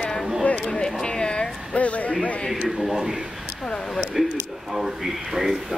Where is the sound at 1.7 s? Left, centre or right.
Left.